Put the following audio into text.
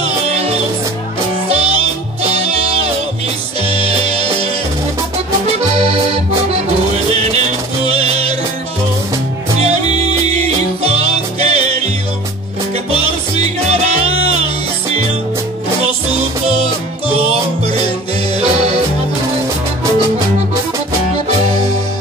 Son todo mi ser. Duele en el cuerpo de un hijo querido que por su ignorancia no supo comprender.